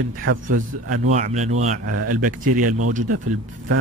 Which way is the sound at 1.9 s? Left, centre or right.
Right.